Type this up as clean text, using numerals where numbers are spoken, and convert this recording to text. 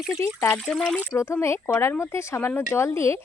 Recipe. তার জন্য আমি প্রথমে কড়ার মধ্যে সামান্য জল দিয়ে